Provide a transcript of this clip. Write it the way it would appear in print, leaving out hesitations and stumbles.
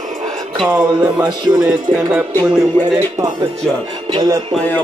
Call in my shooting, then I put it when they pop a jump. Pull up on your.